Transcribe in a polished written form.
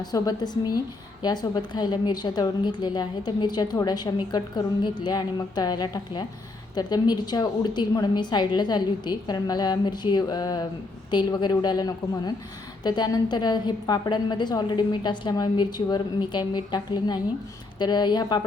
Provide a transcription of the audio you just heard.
सोबतच मी यासोबत खायला मिरच्या तळून घेतलेल्या आहेत. तर मिरच्या थोड्याशा मी कट करून घेतल्या आणि मग तळायला टाकल्या. तर त्या मिरच्या उडतील म्हणून मी साईडला झाली होती, कारण मला मिरची तेल वगैरे उडायला नको म्हणून. तर त्यानंतर हे पापडांमध्येच ऑलरेडी मीठ असल्यामुळे मिरचीवर मी काही मीठ टाकलं नाही. तर ह्या पापड.